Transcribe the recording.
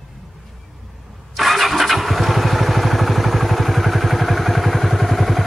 (no speech)